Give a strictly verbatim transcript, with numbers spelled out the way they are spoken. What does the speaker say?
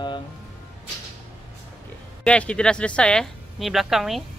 Okay. Guys, kita dah selesai eh. Ni belakang ni.